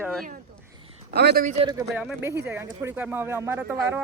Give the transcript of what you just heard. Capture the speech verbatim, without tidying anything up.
હવે અમે તો વિચાર્યું કે ભાઈ અમે બેસી જાય, કારણ કે થોડીક વારમાં હવે અમારો તો વારો.